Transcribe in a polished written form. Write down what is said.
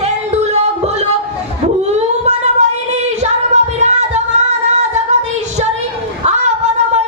লোক ভুলোক ভুবন মোহিনী সর্ববিরাজমানা জগদীশ্বরী আপন।